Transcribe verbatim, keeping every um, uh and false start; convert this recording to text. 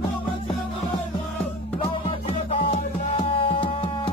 เรามาเชียร์ไทยแลนด์เรามาเชียร์ไทยแลนด์